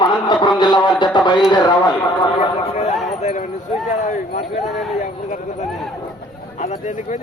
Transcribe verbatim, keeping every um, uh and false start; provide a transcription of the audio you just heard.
అనంతపురం జిల్లా వారి జత బయలుదేరి రావాలి. చూశాను, అవి మర్చిపోయినా నేను ఎప్పుడు కట్టుకుంటాను. అది.